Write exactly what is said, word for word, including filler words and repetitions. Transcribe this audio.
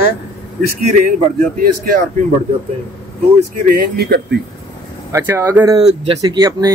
इसकी रेंज बढ़ जाती है, इसके R P M बढ़ जाते हैं, तो इसकी रेंज नहीं कटती। अच्छा, अगर जैसे कि अपने।